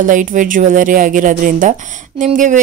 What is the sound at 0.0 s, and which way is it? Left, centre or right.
Speech, right.